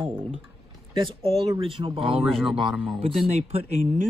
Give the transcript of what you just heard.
Mold. That's all original bottom mold. All original bottom molds. But then they put a new